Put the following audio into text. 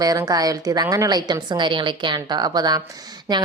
പയറും കായൊലത്തിയത് അങ്ങനെയുള്ള ഐറ്റംസും കാര്യങ്ങളൊക്കെയാണ് കേട്ടോ. അപ്പോൾ അതാ ഞങ്ങൾ.